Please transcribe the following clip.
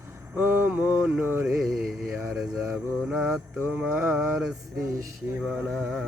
ও মনরে, আর যাব না তোমার শ্রী সীমানা।